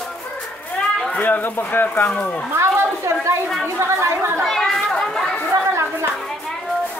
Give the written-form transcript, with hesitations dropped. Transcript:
Wia ke pwe ke kango.